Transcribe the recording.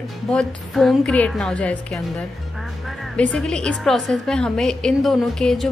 बहुत foam create ना हो जाए इसके अंदर। बेसिकली इस प्रोसेस में हमें इन दोनों के जो